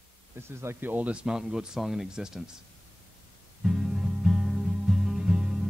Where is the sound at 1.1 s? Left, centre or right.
Right.